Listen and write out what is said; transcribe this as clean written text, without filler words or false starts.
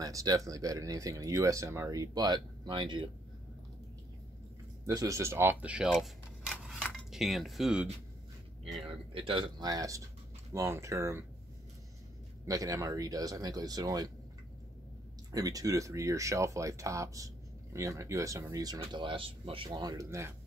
That's definitely better than anything in the USMRE, but mind you, this is just off-the-shelf canned food. You know, it doesn't last long-term like an MRE does. I think it's only maybe 2 to 3 year shelf life tops. USMREs are meant to last much longer than that.